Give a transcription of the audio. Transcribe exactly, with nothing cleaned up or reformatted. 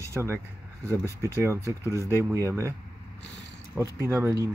Pierścionek zabezpieczający, który zdejmujemy. Odpinamy linkę.